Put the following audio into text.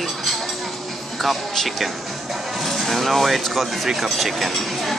Cup chicken. I don't know why it's called the 3-cup chicken.